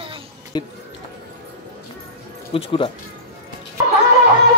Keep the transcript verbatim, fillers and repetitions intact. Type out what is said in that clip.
পুচকুরা।